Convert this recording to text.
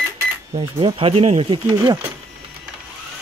하시고요. 바디는 이렇게 끼우고요.